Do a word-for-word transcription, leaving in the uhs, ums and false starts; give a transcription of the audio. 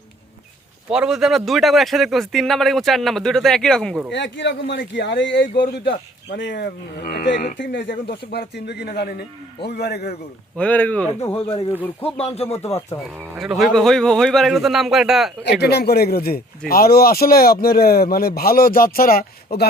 পরবর্তীতে আমরা দুইটা করে একসাথে দেখতে পাচ্ছি, তিন নাম্বার এবং চার নাম্বার, দুইটা তো একই রকম গরু। একই রকম মানে কি, আর এই এই গরু দুটা মানে উম, একটা এগুলোর থেকে নিয়েছি, এখন দর্শক ভাড়া চিনবে কিনা জানি না। হবিবার এগুলোর গরু, হইবার এগুলো গরু। একদম হবিবার এগুলোর গরু, খুব মাংসম্মত বাচ্চা হয়। আসলে হইবার হইবার এগুলো তো নাম করে একটা একটা নাম করে এগুলো, জি। আর ও আসলে আপনার আহ, মানে ভালো জাত ছাড়া ও।